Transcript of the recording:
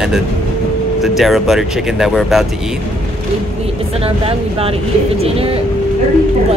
And the Dera butter chicken that we're about to eat. It's in our bag. We about to eat for dinner.